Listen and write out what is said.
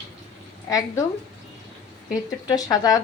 একদম ভেতরটা সাদা।